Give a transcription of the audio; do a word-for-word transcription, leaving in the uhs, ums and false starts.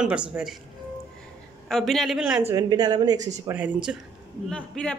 मनपर्छ फेरि। अब बिनाले पनि लान्छु भने बिनालाई पनि एक सिसी पठाइदिन्छु। ल बिना।